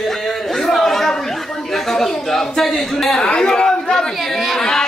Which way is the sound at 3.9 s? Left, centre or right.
Centre.